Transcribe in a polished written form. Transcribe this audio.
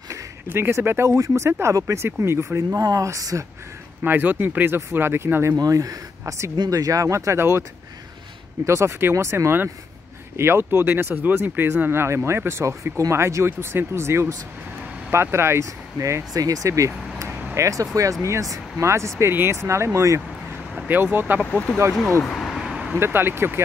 Ele tem que receber até o último centavo. Eu pensei comigo, eu falei, nossa, mais outra empresa furada aqui na Alemanha, a segunda já, uma atrás da outra. Então só fiquei uma semana. E ao todo aí nessas duas empresas na Alemanha, pessoal, ficou mais de 800 euros para trás, né, sem receber. Essa foi as minhas más experiências na Alemanha, até eu voltar para Portugal de novo. Um detalhe que eu quero